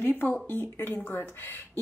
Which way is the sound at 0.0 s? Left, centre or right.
Left.